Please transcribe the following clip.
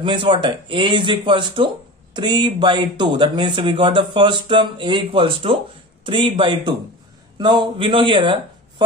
Means what? A is equals to 3 by 2. That means we got the first term A equals to 3 by 2. Now we know here.